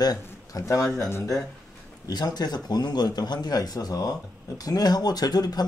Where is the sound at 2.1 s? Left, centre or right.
Left.